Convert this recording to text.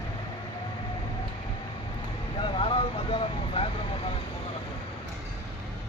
ఇలా రారాదు మధ్యాహ్నం సాయంత్రం.